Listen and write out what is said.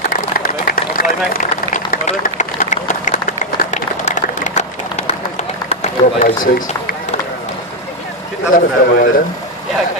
Well played, Six. Is that a fair way then? Yeah, okay.